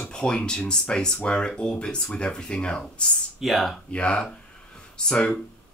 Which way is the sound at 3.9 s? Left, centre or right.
Centre.